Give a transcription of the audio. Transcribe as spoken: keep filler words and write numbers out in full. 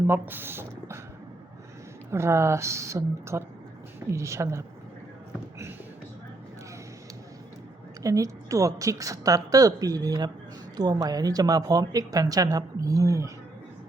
Box Rasengot Edition ครับ อันนี้ตัว Kickstarter ปีนี้นะครับ ตัวใหม่อันนี้จะมาพร้อม Expansion ครับ นี่